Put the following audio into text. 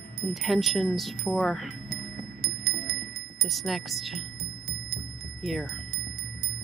Intentions for this next year.